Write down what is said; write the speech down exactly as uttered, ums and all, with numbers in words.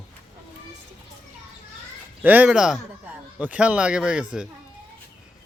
এই বেটা, ও খেলনা আগে পেয়ে গেছে।